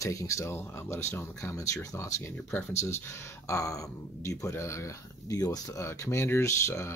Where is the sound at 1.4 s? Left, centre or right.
Left.